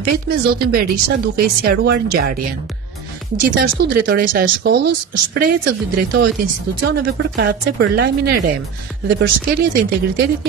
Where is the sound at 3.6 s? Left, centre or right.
Right.